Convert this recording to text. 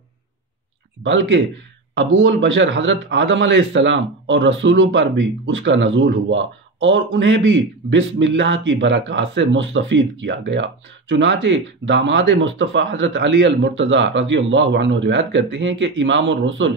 बल्कि अबूल बशर हज़रत आदम अलैहिस्सलाम और रसूलों पर भी उसका नज़ूल हुआ और उन्हें भी बिस्मिल्लाह की बरक़ात से मुस्तफ़ीद किया गया। चुनाचे दामाद मुस्तफ़ा हज़रत अली अल मुर्तज़ा रज़ी अल्लाहु अन्हु रिवायत करते हैं कि इमाम रसुल।